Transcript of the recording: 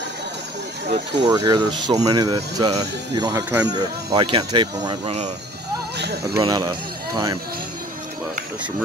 The tour here, there's so many that you don't have time to. Well, I can't tape them or I'd run out of time. But there's some.